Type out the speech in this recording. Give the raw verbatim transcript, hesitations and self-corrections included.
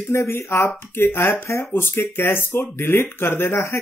जितने भी आपके ऐप हैं उसके कैश को डिलीट कर देना है।